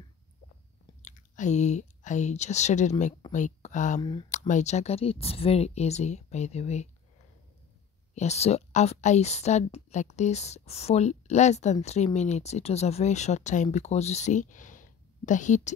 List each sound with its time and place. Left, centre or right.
1.0 s speech: left
4.0 s speech: centre
4.3 s speech: left
8.1 s speech: left